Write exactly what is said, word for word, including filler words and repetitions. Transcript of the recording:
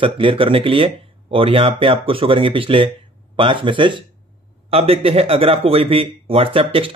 साथ क्लियर करने के लिए, और यहाँ पे आपको शो करेंगे पिछले पांच मैसेज। अब देखते हैं अगर आपको कोई भी व्हाट्सएप टेक्स्ट।